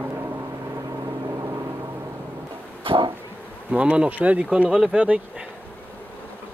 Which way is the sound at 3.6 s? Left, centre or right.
Centre.